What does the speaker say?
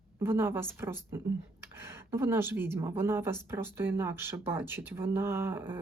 Вона вас просто, ну, вона ж відьма, вона вас просто інакше бачить. Вона.